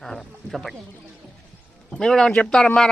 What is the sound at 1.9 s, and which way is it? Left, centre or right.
Speech, centre.